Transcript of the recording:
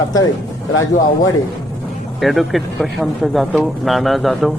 Atale, Raju Awhade, advocate Prashant Jadhav, Nana Jadhav.